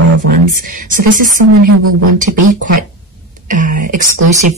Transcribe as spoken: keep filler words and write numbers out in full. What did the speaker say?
Of Wands. So this is someone who will want to be quite uh, exclusive.